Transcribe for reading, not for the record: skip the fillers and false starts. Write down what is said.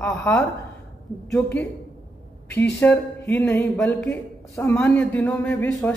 आहार जो कि फीसर ही नहीं बल्कि सामान्य दिनों में भी स्वस्थ।